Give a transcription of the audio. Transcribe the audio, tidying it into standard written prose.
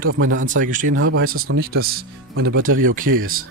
Auf meiner Anzeige stehen habe, heißt das noch nicht, dass meine Batterie okay ist.